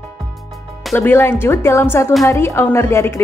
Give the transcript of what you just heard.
Lebih lanjut, dalam satu hari owner dari